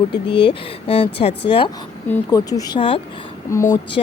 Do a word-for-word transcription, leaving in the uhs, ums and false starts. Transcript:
দিয়ে ছ্যাঁচড়া, কচু শাক, মোচা।